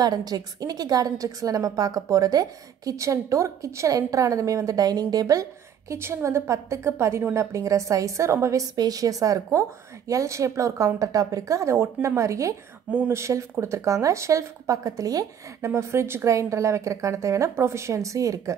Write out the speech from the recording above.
Garden tricks. இன்றைக்கி garden ட்ரிக்ஸில் நம்ம பார்க்க போகிறது kitchen tour. Kitchen என்ட்ரானதுமே வந்து dining table. Kitchen வந்து 10க்கு 11 அப்படிங்கிற சைஸு, ரொம்பவே ஸ்பேஷியஸாக இருக்கும். எல் ஷேப்பில் ஒரு கவுண்டர் டாப் இருக்குது. அதை ஒட்டின மாதிரியே 3 ஷெல்ஃப் கொடுத்துருக்காங்க. ஷெல்ஃப்க்கு பக்கத்துலேயே நம்ம ஃப்ரிட்ஜ், கிரைண்டரெல்லாம் வைக்கிறதுக்கான தேவையான ப்ரொஃபிஷியன்சி இருக்குது.